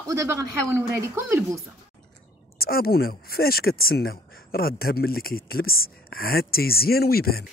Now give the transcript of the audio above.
ودابا غنحاول نوريها لكم ملبوسه. تابوناو فاش كتسناو، راه الذهب ملي كيتلبس عاد تيزيان ويبان.